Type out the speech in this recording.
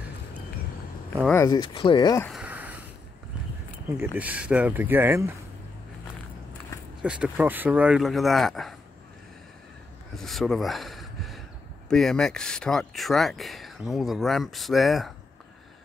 Now, as it's clear, I don't get disturbed again. Just across the road, look at that. There's a sort of a BMX type track and all the ramps there.